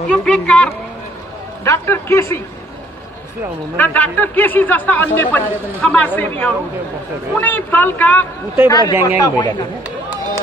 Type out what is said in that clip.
यो बेकार डाक्टर केसी र डाक्टर केसी जस्ता अन्य पनि समाजसेवीहरू कुनै दलका उतैबाट ग्याङ ग्याङ भइरहेको।